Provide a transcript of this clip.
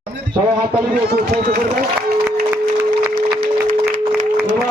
সবাই হাততালি দিয়ে উৎসাহিত করবে।